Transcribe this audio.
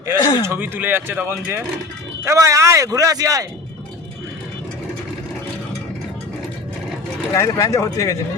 এরা শুধু ছবি তুলে যাচ্ছে তখন যে। এ ভাই আয়, ঘুরে আসি আয়। গাড়িতে প্যান্ট ভর্তি হয়ে গেছে।